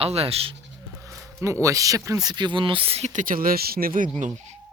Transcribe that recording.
Але ж. Ну ось, ще, в принципі, воно світить, але ж не видно.